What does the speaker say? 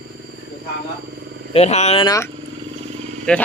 เดินทางแล้ว เดินทางแล้วนะ